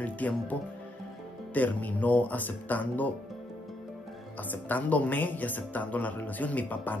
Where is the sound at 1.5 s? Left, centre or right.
Left.